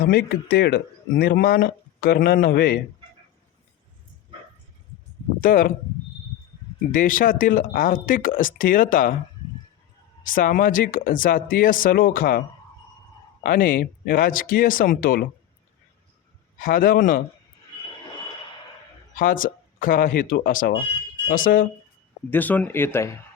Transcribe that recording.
धार्मिक तेढ निर्माण करणं नव्हे, तर देशातील आर्थिक स्थिरता, सामाजिक जातीय सलोखा आणि राजकीय समतोल हादरणं हाच खरा हेतू असावा, असं दिसून येत आहे.